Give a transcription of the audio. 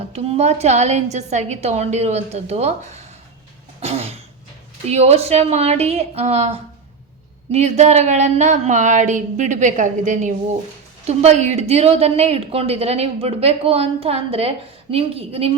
ತುಂಬ ಚಾಲೆಂಜಸ್ ಆಗಿ ತೊಗೊಂಡಿರುವಂಥದ್ದು. ಯೋಚನೆ ಮಾಡಿ ನಿರ್ಧಾರಗಳನ್ನು ಮಾಡಿ ಬಿಡಬೇಕಾಗಿದೆ. ನೀವು ತುಂಬ ಹಿಡ್ದಿರೋದನ್ನೇ ಇಟ್ಕೊಂಡಿದ್ದೀರ. ನೀವು ಬಿಡಬೇಕು ಅಂತ ಅಂದರೆ ನಿಮ್ಗೆ ನಿಮ್ಮ.